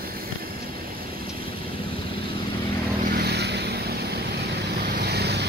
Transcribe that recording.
(no speech)